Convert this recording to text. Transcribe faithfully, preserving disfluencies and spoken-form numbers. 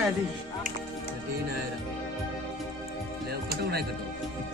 कटी ना ले कटो नहीं कटो।